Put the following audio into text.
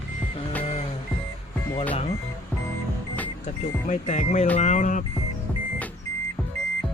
เบาะหลัง กระจกไม่แตกไม่ร้าวนะครับ